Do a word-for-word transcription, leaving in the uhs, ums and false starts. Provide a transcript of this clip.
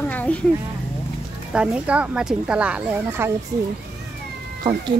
ไง ตอนนี้ก็มาถึงตลาดแล้วนะคะ เอฟ ซี ของกิน